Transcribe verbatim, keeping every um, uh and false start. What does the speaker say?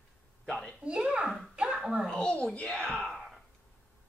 Got it. Yeah, got one. Oh, yeah!